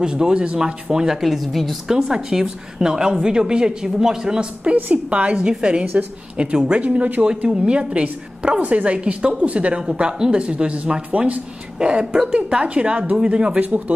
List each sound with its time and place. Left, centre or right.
0.0 s a woman's voice: centre
1.9 s a woman's voice: centre; by 7.2 s right
7.2 s a woman's voice: centre
13.7 s speech: right